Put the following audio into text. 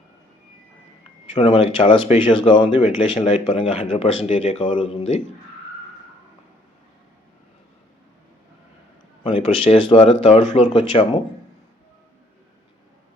చూడండి, మనకి చాలా స్పేషియస్గా ఉంది. వెంటిలేషన్, లైట్ పరంగా 100% ఏరియా కవర్ అవుతుంది. మనం ఇప్పుడు స్టేర్స్ ద్వారా థర్డ్ ఫ్లోర్కి వచ్చాము.